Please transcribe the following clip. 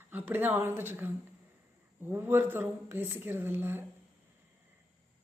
அப்படி தான் வாழ்ந்துட்டுருக்காங்க. ஒவ்வொருத்தரும் பேசிக்கிறதில்ல.